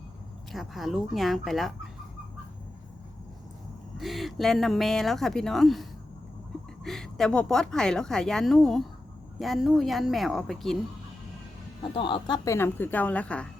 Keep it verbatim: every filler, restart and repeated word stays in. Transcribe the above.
ค่ะพาลูกยางไปแล้ว แล่นนำแม่แล้วค่ะพี่น้อง แต่พอปลอดภัยแล้วค่ะยานนู่ยานนู่ยานแมวเอาไปกิน เราต้องเอากลับไปนำคือเก่าแล้วค่ะ